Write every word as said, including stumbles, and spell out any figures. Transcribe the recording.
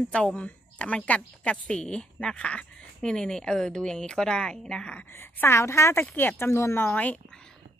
จม แต่มันกัดกัดสีนะคะ นี่นี่นี่เออดูอย่างนี้ก็ได้นะคะ สาวท่าตะเกียบจำนวนน้อย